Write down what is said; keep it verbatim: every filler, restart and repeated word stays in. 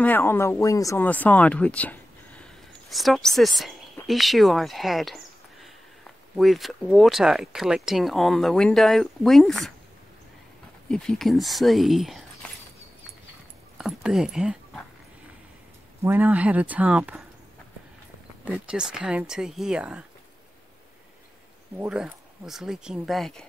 Out on the wings on the side, which stops this issue I've had with water collecting on the window wings. If you can see up there, when I had a tarp that just came to here, water was leaking back.